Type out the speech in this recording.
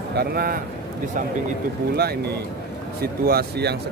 Karena di samping itu pula ini situasi yang